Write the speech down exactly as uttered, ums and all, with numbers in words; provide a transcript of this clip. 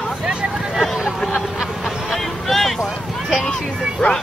Tennis shoes and socks.